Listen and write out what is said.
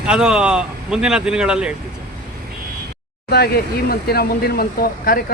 ಅದು ಮುಂದಿನ ದಿನಗಳಲ್ಲಿ ಹೇಳ್ತೀನಿ ಸರ್. ಈ ಮಂತಿನ ಮುಂದಿನ ಮಂತು ಕಾರ್ಯಕ್ರಮ.